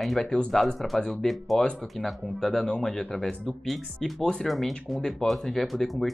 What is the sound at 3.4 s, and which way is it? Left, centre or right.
Speech, centre.